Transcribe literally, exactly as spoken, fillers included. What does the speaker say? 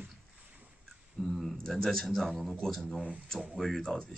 嗯，人在成长中的过程中总会遇到这。